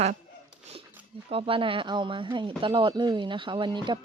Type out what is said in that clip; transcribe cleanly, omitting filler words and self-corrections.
ก็ป้านาเอามาให้ตลอดเลยนะคะ วันนี้ก็